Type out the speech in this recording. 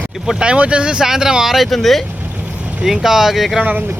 ఇప్పుడు టైం వచ్చేసి సాయంత్రం 6 అవుతుంది. ఇంకా ఎకరన్నర ఉంది.